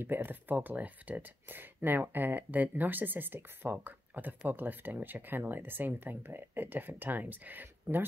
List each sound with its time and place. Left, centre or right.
0.0 s speech: right